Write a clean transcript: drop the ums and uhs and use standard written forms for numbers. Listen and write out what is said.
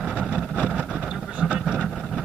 Что, посчитать?